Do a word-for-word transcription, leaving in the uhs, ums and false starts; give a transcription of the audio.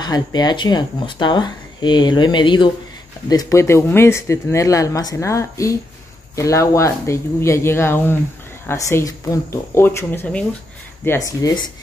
Al pH, a como estaba. Eh, lo he medido después de un mes de tenerla almacenada y el agua de lluvia llega a un a seis punto ocho, mis amigos, de acidez.